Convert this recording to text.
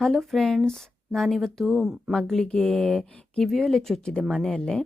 Hello friends, ನಾನಿವತ್ತು ಮಗಳಿಗೆ ಕಿವಿಯೋಲೆ ಚುಚ್ಚಿದೆ ಮನೆಯಲ್ಲೇ.